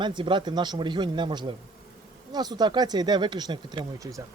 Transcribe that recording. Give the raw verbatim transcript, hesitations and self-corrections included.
Зібрати в нашому регіоні неможливо. У нас тут акація йде виключно як підтримуючий взяток.